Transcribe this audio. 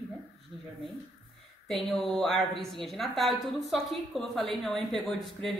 Né? Gingerman. Tenho a árvorezinha de Natal e tudo, só que, como eu falei, minha mãe pegou.